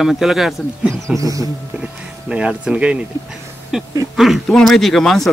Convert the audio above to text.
मग त्याला काय अडचण नाही? नाही, अडचण काही नाही. तुम्हाला माहिती आहे का माणसं?